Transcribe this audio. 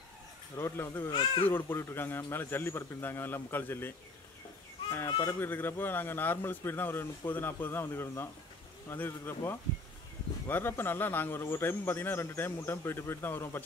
ரோட்டில் வந்து புது ரோடு போட்டுக்கிட்டு இருக்காங்க. மேலே ஜல்லி பரப்பியிருந்தாங்க, எல்லாம் முக்கால் ஜல்லி பரப்பிக்கிட்டு இருக்கிறப்போ நாங்கள் நார்மல் ஸ்பீடு தான் ஒரு 30-40 தான் வந்துக்கிட்டு இருந்தோம். வந்துக்கிட்டு இருக்கிறப்போ வர்றப்ப நல்லா நாங்கள் ஒரு டைம் பார்த்தீங்கன்னா 2 டைம் 3 டைம் போயிட்டு போயிட்டு தான் வருவோம்.